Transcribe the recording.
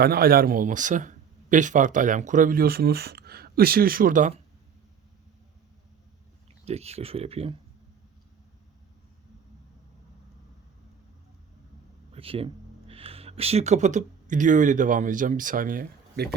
Tane alarm olması. 5 farklı alarm kurabiliyorsunuz. Işığı şuradan. Bir dakika şöyle yapayım. Bakayım. Işığı kapatıp videoya öyle devam edeceğim. Bir saniye. Bekle.